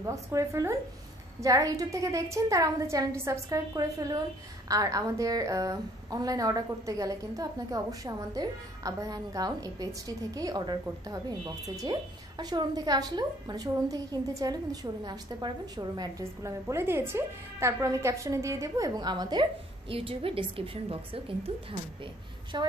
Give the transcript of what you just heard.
Inbox করে ফেলুন। যারা ইউটিউব থেকে দেখছেন তারা আমাদের চ্যানেলটি সাবস্ক্রাইব করে ফেলুন। আর আমাদের অনলাইনে অর্ডার করতে গেলে কিন্তু আপনাকে অবশ্যই আমাদের আবায়ান গাউন এই পেজটি থেকেই অর্ডার করতে হবে ইনবক্সে যেয়ে। আর শোরুম থেকে আসলেও, মানে শোরুম থেকে কিনতে চাইলেও কিন্তু শোরুমে আসতে পারবেন। শোরুমের অ্যাড্রেসগুলো আমি বলে দিয়েছি, তারপর আমি ক্যাপশনে দিয়ে দেবো এবং আমাদের ইউটিউবের ডিসক্রিপশন বক্সেও কিন্তু থাকবে। সবাই।